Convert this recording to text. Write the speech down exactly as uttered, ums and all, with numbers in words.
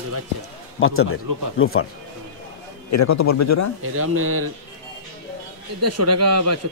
বাচ্চাদের লোফার। এটা কত পড়বে জোড়া? এটা আপনার দেড়শো টাকা বা।